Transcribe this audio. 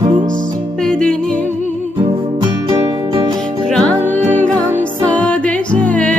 Buz bedenim, prangam sadece.